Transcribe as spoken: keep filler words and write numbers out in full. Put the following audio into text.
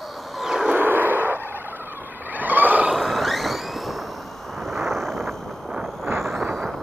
(no speech)